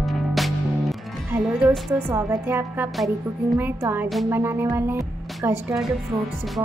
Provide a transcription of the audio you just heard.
Hello दोस्तों, स्वागत है आपका परी कुकिंग में। तो आज हम बनाने वाले हैं कस्टर्ड फ्रूट्स।